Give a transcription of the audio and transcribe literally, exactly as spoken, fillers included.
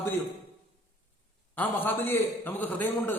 മഹാബലിയും. ആ മഹാബലിയെ നമുക്ക് ഹൃദയം കൊണ്ട്.